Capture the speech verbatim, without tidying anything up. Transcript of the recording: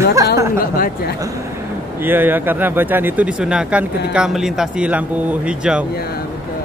Dua tahun nggak baca. Iya ya, karena bacaan itu disunahkan ketika melintasi lampu hijau. Iya, betul.